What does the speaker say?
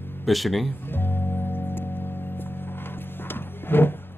بشینی.